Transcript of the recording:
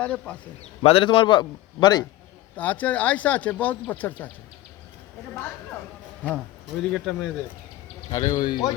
আরে পাশে। বাজারে তোমার বাড়ি? তা আছে, আইসা আছে, বহুত বছর আছে। হ্যাঁ। ওইদিকেরটা মেয়েদের। আরে ওই।